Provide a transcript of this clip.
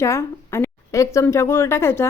आणि 1 चमचा गूळ टाकायचा.